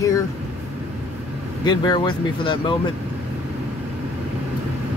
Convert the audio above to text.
Here. Again, bear with me for that moment.